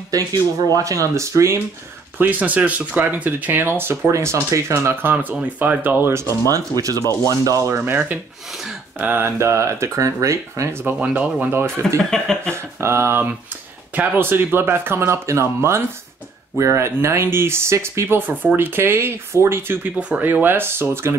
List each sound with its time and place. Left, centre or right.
0.1 s speech: right
2.1 s speech: right
5.3 s speech: centre; by 6.3 s right
6.4 s speech: right
7.7 s speech: right
9.2 s speech: right
11.0 s speech: right
12.1 s a sound: centre
12.8 s speech: right
20.0 s speech: right